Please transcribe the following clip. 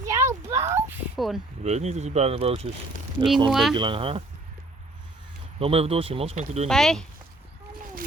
Zo boos? พูน Ik weet niet of hij bijna boos is. Hij heeft gewoon een beetje lang haar. Loop maar even door, Simons. Kan ik de deur niet ไป dicht doen.